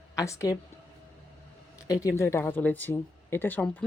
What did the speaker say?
আজকে এটিএম থেকে টাকা তুলেছি। এটা সম্পূর্ণ।